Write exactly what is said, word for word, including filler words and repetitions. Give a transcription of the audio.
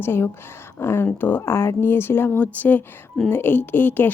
যাই হোক, তো আর নিয়েছিলাম হচ্ছে এই এই ক্যাশ।